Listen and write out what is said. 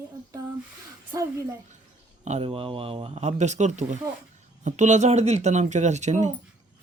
आता सहावीला आहे. अरे वा वा वा, अभ्यास करतो का? हो. तुला झाड दिलं ना आमच्या घरच्यांनी? हो.